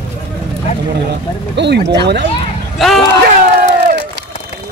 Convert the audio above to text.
ഓയ് മോനെ.